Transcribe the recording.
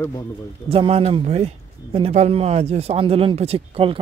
जमानामा भयो। नेपालमा जस आन्दोलनपछि कल।